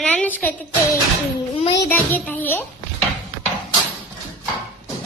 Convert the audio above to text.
अनुष्का तिथे मैदा घेत आहे.